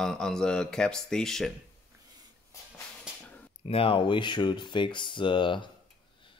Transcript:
On the cap station. Now we should fix the